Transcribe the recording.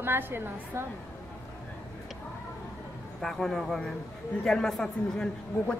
Mache nan sanm. M pa konn ankò menm. M tèlman santi m jwenn gon kote.